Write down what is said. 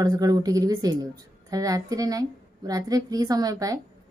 ସକାଳୁ ସକାଳୁ ଉଠିକିରି ବି ସେଇ ନ୍ୟୁଜ୍। ଖାଲି ରାତିରେ ନାହିଁ, ରାତିରେ ଫ୍ରି ସମୟ ପାଏ।